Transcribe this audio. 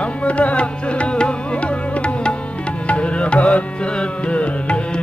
سمرتھ گرو سر ہتھ۔